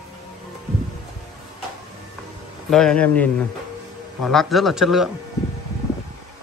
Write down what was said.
Đây anh em nhìn này, nó lắc rất là chất lượng.